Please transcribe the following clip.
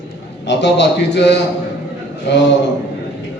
आता बाकीचं.